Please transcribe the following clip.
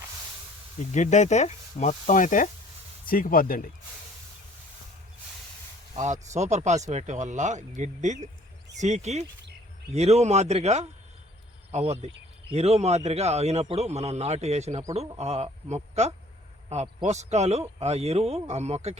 ఈ గిడ్డ అయితే మొత్తం అయితే చీకిపోద్దండి. ఆ సూపర్ ఫాస్ఫేట్ వల్ల గిడ్డి చీకి ఎరువు మాదిరిగా అవ్వద్ది. ఎరువు మాదిరిగా అయినప్పుడు మనం నాటు వేసినప్పుడు ఆ మొక్క ఆ పోషకాలు ఆ ఎరువు ఆ మొక్కకి.